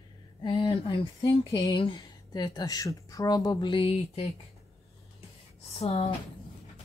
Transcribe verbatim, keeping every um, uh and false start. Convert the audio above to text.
And I'm thinking that I should probably take some.